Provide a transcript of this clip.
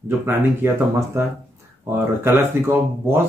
जो प्लानिंग किया था मस्त था। और कलाश्निकोव बहुत